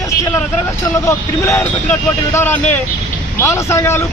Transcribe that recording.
ఎస్టీల రిజర్వేషన్లతో క్రిమిలేయర్ పెట్టినటువంటి విధానాన్ని మాల సంఘాలు.